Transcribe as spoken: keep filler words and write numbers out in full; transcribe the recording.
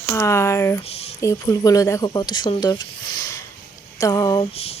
আর এই ফুলগুলো দেখো কত সুন্দর। তো।